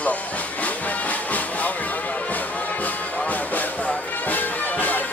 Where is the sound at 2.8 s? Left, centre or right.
Left.